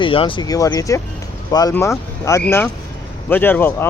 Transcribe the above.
જાણશી કેવા રહે છે પાલમાં આજના બજાર ભાવ.